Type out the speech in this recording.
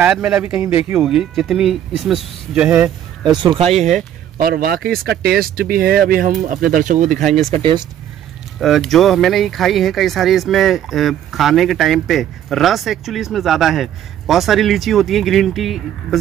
शायद मैंने अभी कहीं देखी होगी जितनी इसमें जो है सुरखाई है, और वाकई इसका टेस्ट भी है। अभी हम अपने दर्शकों को दिखाएंगे इसका टेस्ट। जो मैंने ये खाई है कई सारी, इसमें खाने के टाइम पे रस एक्चुअली इसमें ज़्यादा है। बहुत सारी लीची होती है ग्रीन टी।